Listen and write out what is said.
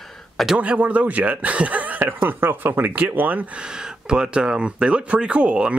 I don't have one of those yet. I don't know if I'm going to get one, but they look pretty cool.